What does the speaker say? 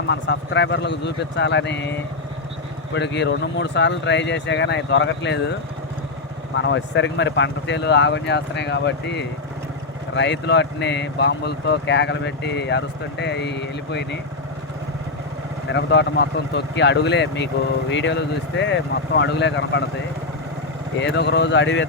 మన సబ్స్క్రైబర్లకు చూపించాలని ఇప్పటికి 2-3 సార్లు ట్రై చేసా కానీ అవి దొరకట్లేదు. మనం వచ్చేసరికి మరి పంట చేలు ఆగం చేస్తున్నాయి కాబట్టి రైతులు వాటిని బాంబులతో కేకలు పెట్టి అరుస్తుంటే అవి వెళ్ళిపోయినాయి. మిరప తోట మొత్తం తొక్కి అడుగులే, మీకు వీడియోలో చూస్తే మొత్తం అడుగులే కనపడతాయి. ఏదో ఒక రోజు అడవి.